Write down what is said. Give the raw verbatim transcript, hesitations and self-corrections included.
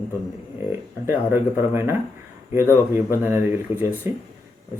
ఉంటుంది. అంటే ఆరోగ్యపరమైన ఏదో ఒక ఇబ్బంది అనేది వీళ్ళకి చేసి.